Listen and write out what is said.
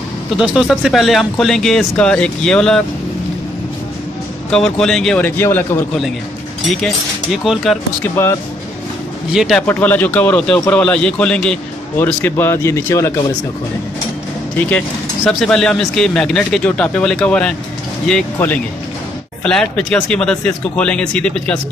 तो दोस्तों सबसे पहले हम खोलेंगे इसका एक ये वाला कवर खोलेंगे और एक ये वाला कवर खोलेंगे, ठीक है। ये खोलकर उसके बाद ये टैपट वाला जो कवर होता है ऊपर वाला ये खोलेंगे और उसके बाद ये नीचे वाला कवर इसका खोलेंगे, ठीक है। सबसे पहले हम इसके मैग्नेट के जो टापे वाले कवर हैं ये खोलेंगे। फ्लैट पेचकस की मदद से इसको खोलेंगे, सीधे पेचकस।